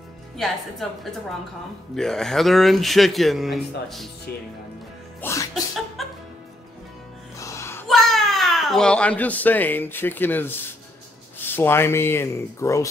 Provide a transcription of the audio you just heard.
Yes, it's a rom-com. Yeah, Heather and chicken. I just thought she was cheating on you. What? Wow! Well, I'm just saying, chicken is slimy and gross.